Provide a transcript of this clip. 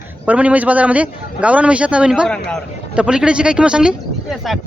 परभणी म्हैस बाजारामध्ये गावरान म्हशी आहेत ना दोन्ही पण? तर पलीकडेची काय किंमत सांगली?